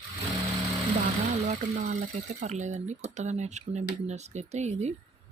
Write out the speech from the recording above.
బాగా అలవాటు ఉన్న వాళ్ళకైతే పర్లేదండి, కొత్తగా నేర్చుకునే బిగినర్స్కి అయితే ఇది.